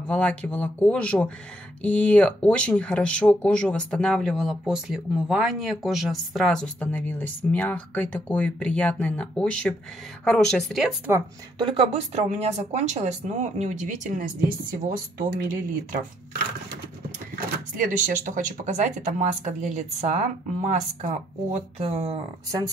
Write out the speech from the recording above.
Обволакивала кожу и очень хорошо кожу восстанавливала после умывания. Кожа сразу становилась мягкой, такой приятной на ощупь. Хорошее средство, только быстро у меня закончилось, но неудивительно, здесь всего 100 миллилитров. Следующее, что хочу показать, это маска для лица. Маска от